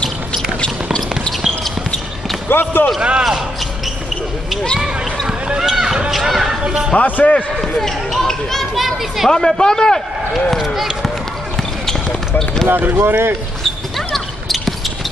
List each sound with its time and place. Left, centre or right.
0.0 s a sound: left
2.5 s speech: left
3.0 s speech: centre
4.7 s speech: centre
5.6 s a sound: centre
6.0 s speech: centre
6.6 s speech: centre
7.0 s a man's voice: left
7.7 s speech: centre
9.3 s a man's voice: centre
10.6 s speech: centre
11.8 s basketball bounce: centre
12.8 s speech: right
13.9 s basketball bounce: centre